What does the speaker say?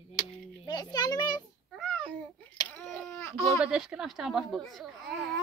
گربه دشکناش تم باش بازی.